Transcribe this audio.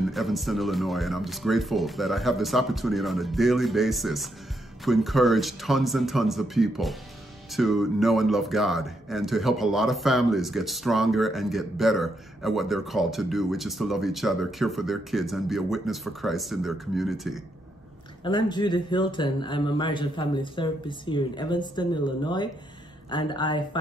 In Evanston, Illinois, and I'm just grateful that I have this opportunity on a daily basis to encourage tons and tons of people to know and love God and to help a lot of families get stronger and get better at what they're called to do, which is to love each other, care for their kids, and be a witness for Christ in their community. And I'm Judith Hilton. I'm a marriage and family therapist here in Evanston, Illinois, and I